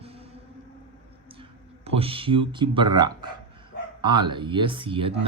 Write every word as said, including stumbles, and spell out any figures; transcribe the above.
Posiłki brak, ale jest jedna.